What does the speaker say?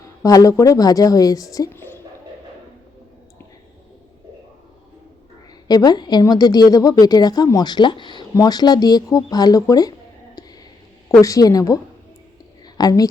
ভালো করে ভাজা হয়ে এসছে। এবার এর মধ্যে দিয়ে দেবো বেটে রাখা মশলা। মশলা দিয়ে খুব ভালো করে কষিয়ে নেব। আর।